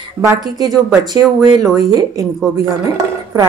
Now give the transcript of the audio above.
बाकी के जो बचे हुए लोई है इनको भी हमें फ्राई।